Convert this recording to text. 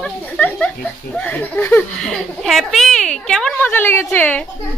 Happy, কেমন মজা লেগেছে?